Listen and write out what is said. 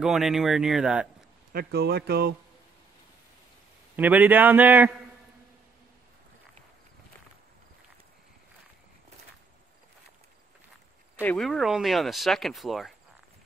Going anywhere near that. Echo, echo. Anybody down there? Hey, we were only on the second floor.